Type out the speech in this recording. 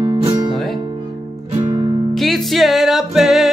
¿No ve? Quisiera.